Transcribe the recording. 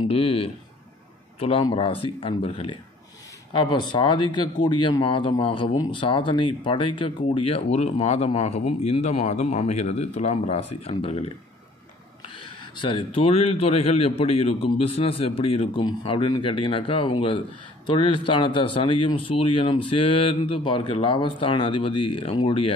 உண்டு துலாம் ராசி அன்பர்களே. அப்போ சாதிக்கக்கூடிய மாதமாகவும் சாதனை படைக்கக்கூடிய ஒரு மாதமாகவும் இந்த மாதம் அமைகிறது துலாம் ராசி அன்பர்களே. சரி, தொழில் துறைகள் எப்படி இருக்கும், பிஸ்னஸ் எப்படி இருக்கும் அப்படின்னு கேட்டிங்கனாக்கா, உங்கள் தொழில் ஸ்தானத்தை சனியும் சூரியனும் சேர்ந்து பார்க்கிற லாபஸ்தான அதிபதி உங்களுடைய.